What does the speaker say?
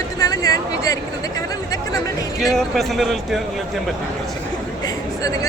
പറ്റുന്നാണ് ഞാൻ വിചാരിക്കുന്നത്. കാരണം ഇതൊക്കെ നമ്മുടെ ഡെയിലി എനിക്ക് പേഴ്സണലി റിലേറ്റ് ചെയ്യാൻ പറ്റി കുറച്ച്. സോ നിങ്ങൾ.